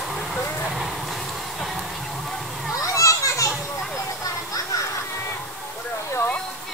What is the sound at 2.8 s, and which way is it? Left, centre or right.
Children playing, left.